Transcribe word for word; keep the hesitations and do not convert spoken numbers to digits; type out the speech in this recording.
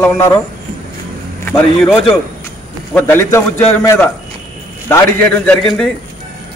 ఉన్నారు. మరి ఈరోజు ఒక దళిత ఉద్యోగి మీద దాడి చేయడం జరిగింది.